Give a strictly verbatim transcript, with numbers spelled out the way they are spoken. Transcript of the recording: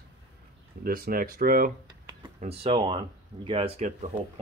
This next row, and so on. You guys get the whole point.